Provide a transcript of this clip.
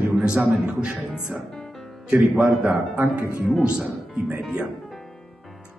Un esame di coscienza che riguarda anche chi usa i media.